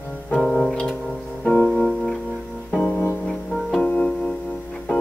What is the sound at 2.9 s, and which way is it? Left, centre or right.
Music, left.